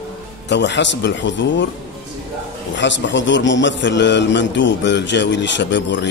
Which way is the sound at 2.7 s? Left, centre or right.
Left.